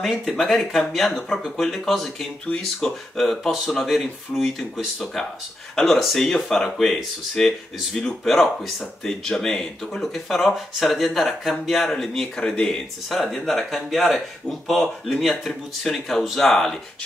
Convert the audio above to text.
Magari cambiando proprio quelle cose che intuisco possono aver influito in questo caso. Allora, se io farò questo, se svilupperò questo atteggiamento, quello che farò sarà di andare a cambiare le mie credenze, sarà di andare a cambiare un po' le mie attribuzioni causali.